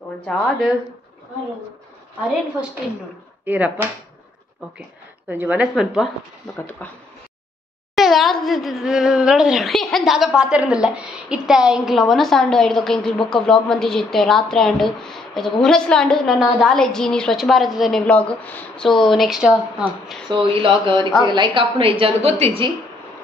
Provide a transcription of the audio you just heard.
ಒಂಚಾದ. ಅರೇನು first ಇನ್ನು. ಏರಪ್ಪ, okay, ಒಂಜಿ ವನಸ್ ಮನ್ಪ ಬಕತುಕ. ದಾದ ಪಾತೆರಂದಿಲ್ಲ ಇತ್ತ ಎಂಕ್ಲ ವನಸಾಂಡು ಐಡ್ದೊಕ್ಕ ಎಂಕ್ಲ ಬೊಕ್ಕ ವ್ಲಾಗ್ ಮಂತಿಜಿ ಇತ್ತೆ ರಾತ್ರಿ ಆಂಡ್ ವನಸ್ಲಾಂಡು ನನ್ನ ದಾಲೆಜ್ಜಿ ನೀ ಸ್ವಚ್ಛ ಭಾರತದನೆ vlog. ಸೊ ನೆಕ್ಸ್ಟ್ ಹಾಂ. ಸೊ ಈ ಲಾಗ್ ಲೈಕ್ ಆಪುನ ಇಜ್ಜಾನು ಗೊತ್ತಿಜ್ಜಿ.